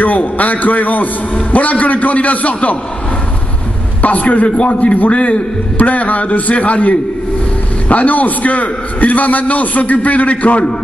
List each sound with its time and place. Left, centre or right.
0.0 s a man's voice: left
4.0 s a man's voice: left